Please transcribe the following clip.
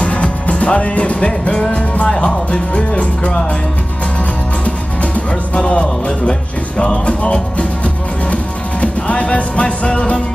But if they heard my heart, it wouldn't cry. Where's my darling when she's gone home? I've asked myself.